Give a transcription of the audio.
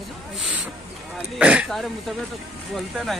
सारे मुतबे तो बोलते ना।